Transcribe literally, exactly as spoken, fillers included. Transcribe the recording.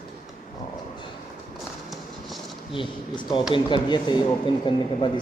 और ये इसका ओपन कर दिया। तो ये ओपन करने के बाद।